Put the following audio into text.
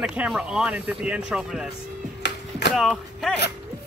The camera on and did the intro for this. So, hey.